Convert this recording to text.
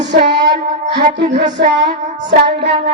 Saul, হাতিঘোষা, Shaldanga.